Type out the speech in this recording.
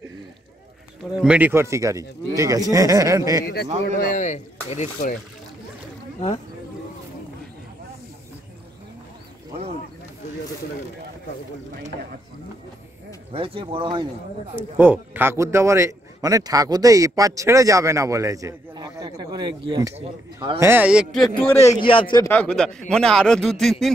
মেডিখর শিকারি, ঠিক আছে। এটা ছোট হয়ে যাবে এডিট করে। হয়েছে, বড় হয়নি। ও ঠাকুরদা আবার মানে ঠাকুরদা এপার ছেড়ে যাবে না বলেছে। হ্যাঁ, একটু একটু করে এগিয়ে আসছে ঠাকুরদা, মানে আরো 2-3 দিন।